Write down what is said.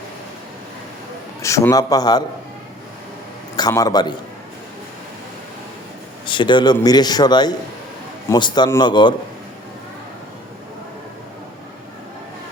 সোনাপাহাড় খামার বাড়ি, সেটা হলো মিরেশ্বরাই মোস্তাননগর।